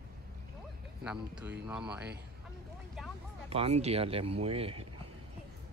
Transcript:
Namtui mahmah e. Pan dia le mui.